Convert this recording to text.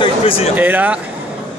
Avec plaisir. Et là,